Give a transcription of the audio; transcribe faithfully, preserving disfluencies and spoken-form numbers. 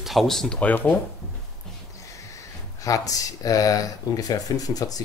Tausend Euro, hat äh, ungefähr fünfundvierzig.